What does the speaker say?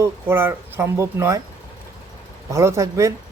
করা সম্ভব নয়। ভালো থাকবেন।